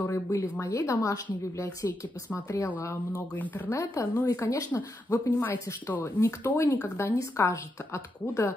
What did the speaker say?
Были в моей домашней библиотеке, посмотрела много интернета. Ну и, конечно, вы понимаете, что никто никогда не скажет, откуда.